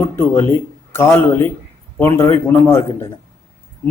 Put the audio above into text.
மூட்டு வலி, கால் வலி போன்றவை குணமாகின்றன.